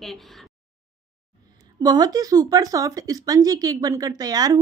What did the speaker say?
बहुत ही super soft spongy cake बनकर तैयार।